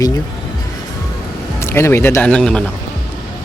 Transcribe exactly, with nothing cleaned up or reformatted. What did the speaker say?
Avenue. Anyway, dadaan lang naman ako.